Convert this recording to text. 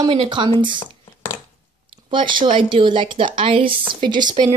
Tell me in the comments, what should I do, like the ice fidget spinner?